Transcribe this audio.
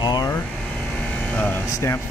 R, stamp.